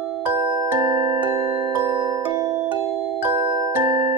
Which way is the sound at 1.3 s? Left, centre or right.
Right.